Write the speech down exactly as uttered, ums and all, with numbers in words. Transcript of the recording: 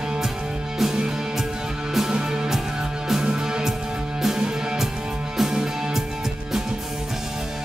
(no speech)